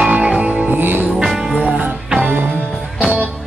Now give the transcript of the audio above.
You got moved.